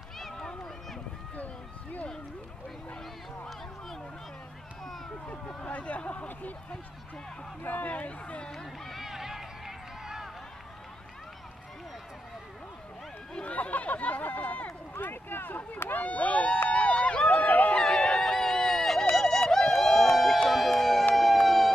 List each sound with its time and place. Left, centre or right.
0.3 s run: centre
1.3 s run: left
5.7 s speech: left
7.6 s speech: left
7.9 s speech: left
8.8 s run: centre
13.3 s chatter: left
15.0 s run: left
16.0 s run: left
17.4 s a sound: left
17.7 s music: centre
18.2 s a sound: centre
20.4 s music: centre